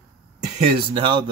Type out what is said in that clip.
is now the